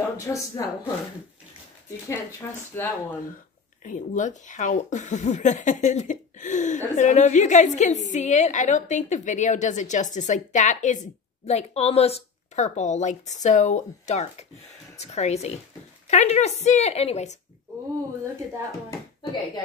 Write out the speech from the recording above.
Don't trust that one. You can't trust that one. I mean, look how red. I don't know if you guys can see it. I don't think the video does it justice. Like, that is like almost purple, like so dark. It's crazy. Kind of see it. Anyways. Ooh, look at that one. Okay, guys.